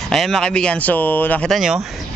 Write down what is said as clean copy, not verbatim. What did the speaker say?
Ayan mga kaibigan, so nakita nyo,